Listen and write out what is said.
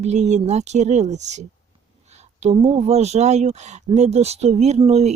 Біблії на кирилиці. Тому вважаю недостовірною.